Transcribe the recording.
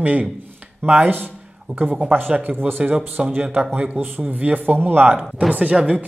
e-mail. Mas o que eu vou compartilhar aqui com vocês é a opção de entrar com recurso via formulário. Então você já viu que